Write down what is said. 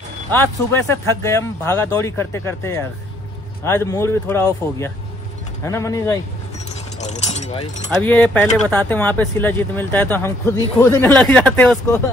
आज सुबह से थक गए हम भागा दौड़ी करते करते यार, आज मूड भी थोड़ा ऑफ हो गया है ना मनीष भाई। अब ये पहले बताते वहाँ पे शिलाजीत मिलता है तो हम खुद ही खोदने लग जाते हैं उसको।